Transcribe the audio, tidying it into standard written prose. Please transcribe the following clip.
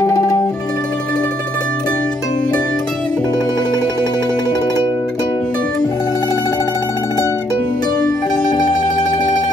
(no speech)